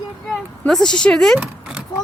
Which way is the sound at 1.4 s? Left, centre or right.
Centre.